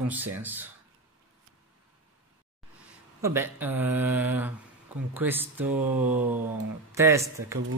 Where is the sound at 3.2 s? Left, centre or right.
Centre.